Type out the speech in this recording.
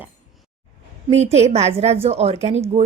मी इथे बाजारात जो ऑर्गॅनिक गूळ